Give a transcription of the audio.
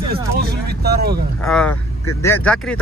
Здесь должен быть дорога. Закрыто.